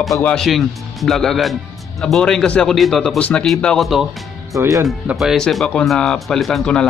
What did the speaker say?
Pag-washing, vlog agad. Naboring kasi ako dito tapos nakita ko to. So yun, napaisip ako na palitan ko na lang.